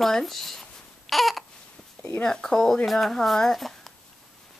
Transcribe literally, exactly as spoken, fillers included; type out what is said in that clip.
Lunch. You're not cold, you're not hot.